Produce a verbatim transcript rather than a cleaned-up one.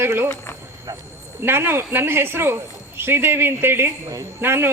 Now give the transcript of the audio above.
ನಾನು ನನ್ನ ಹೆಸರು ಶ್ರೀದೇವಿ ಅಂತೇಳಿ. ನಾನು.